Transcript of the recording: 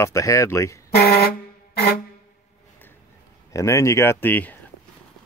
Off the Hadley. And then you got the